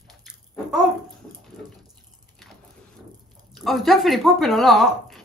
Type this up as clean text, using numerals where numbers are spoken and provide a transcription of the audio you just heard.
Oh, it's definitely popping a lot.